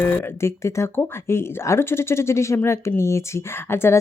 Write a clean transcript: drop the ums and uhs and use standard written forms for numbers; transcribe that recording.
দেখতে থাকো, এই আরও ছোটো ছোটো জিনিস আমরা নিয়েছি। আর যারা